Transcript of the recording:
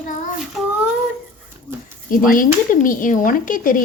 இது எங்கிட்டு மீ உனக்கே தெரியும்.